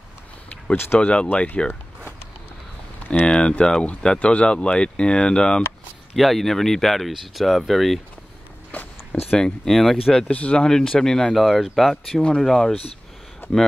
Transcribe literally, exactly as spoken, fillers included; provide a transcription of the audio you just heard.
which throws out light here. And uh, that throws out light, and um, yeah, you never need batteries. It's a very nice thing. And like I said, this is a hundred seventy-nine dollars, about two hundred dollars.